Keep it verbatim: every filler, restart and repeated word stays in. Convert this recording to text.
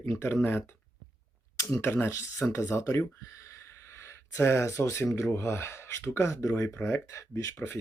Інтернет, інтернет-синтезаторів. Це зовсім друга штука, другий проект, більш професійний.